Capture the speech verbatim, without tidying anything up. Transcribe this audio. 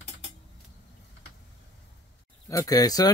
Okay, so I